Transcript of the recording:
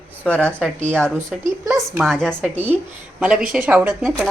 स्वरासाठी, आरूसाठी, plus माझ्यासाठी. मला विशेष आवडत नाही पण.